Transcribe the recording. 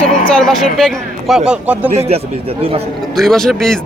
এবং 4 মাসের কতদিন? 2 মাসের বীজ।